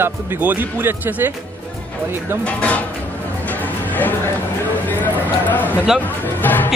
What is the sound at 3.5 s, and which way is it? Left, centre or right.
Music, left.